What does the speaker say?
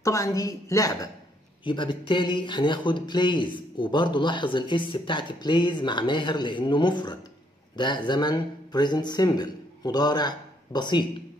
طبعا دي لعبة، يبقى بالتالي هناخد plays، وبرضه لاحظ ال s بتاعت plays مع ماهر لأنه مفرد، ده زمن present simple مضارع بسيط.